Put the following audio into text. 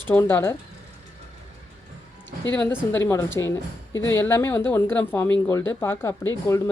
Stone dollar. இது வந்து சுந்தரி model chain. இது எல்லாமே வந்து 1 gram farming gold. பார்க்க அப்படியே கோல்டு.